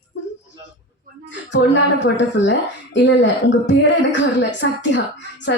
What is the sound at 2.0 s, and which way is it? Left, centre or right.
Speech, left.